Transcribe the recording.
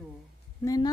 Не.